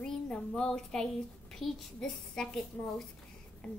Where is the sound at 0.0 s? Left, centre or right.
Centre.